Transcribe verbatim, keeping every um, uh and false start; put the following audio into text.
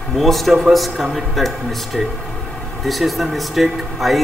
Most of us commit that mistake. This is the mistake I